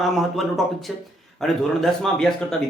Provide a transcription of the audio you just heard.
આ મહત્વનો ટોપિક છે અને ધોરણ 10માં અભ્યાસ કરતા.